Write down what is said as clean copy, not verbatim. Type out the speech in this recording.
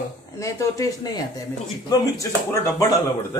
नहीं तो टेस्ट नहीं आता है मिर्ची को। तो इतना मिर्ची से पूरा डब्बा डालना पड़ता है।